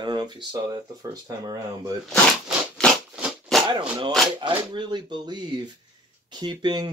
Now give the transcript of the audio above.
I don't know if you saw that the first time around, but I don't know. I really believe keeping